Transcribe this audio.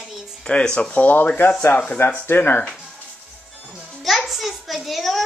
Okay, so pull all the guts out because that's dinner. Guts is for dinner.